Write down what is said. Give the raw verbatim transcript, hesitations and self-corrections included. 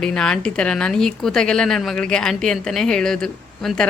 ನಾ ಆಂಟಿ ಥರ ನಾನು ಹೀಗೆ ಕೂತಾಗೆಲ್ಲ ನನ್ನ ಮಗಳಿಗೆ ಆಂಟಿ ಅಂತಲೇ ಹೇಳೋದು ಒಂಥರ.